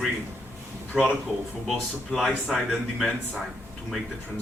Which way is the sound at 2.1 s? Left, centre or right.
Centre.